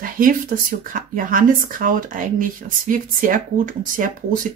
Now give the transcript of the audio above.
Da hilft das Johanniskraut eigentlich, es wirkt sehr gut und sehr positiv.